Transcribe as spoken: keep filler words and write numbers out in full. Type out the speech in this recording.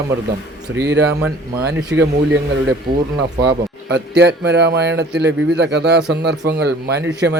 ശ്രീരാമൻ മാനുഷിക മൂല്യങ്ങളുടെ പൂർണ്ണഭാവം. അധ്യാത്മരാമായണത്തിലെ വിവിധ കഥാസന്ദർഭങ്ങൾ മനുഷ്യ.